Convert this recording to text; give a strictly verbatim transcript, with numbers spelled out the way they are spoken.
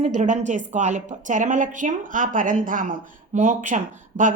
దృఢం చేసుకోవాలి. చరమ లక్ష్యం ఆ పరంధామం, మోక్షం. భగ.